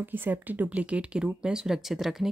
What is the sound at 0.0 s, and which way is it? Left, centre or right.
Speech, right.